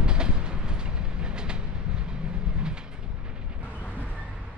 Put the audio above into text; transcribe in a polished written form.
(no speech)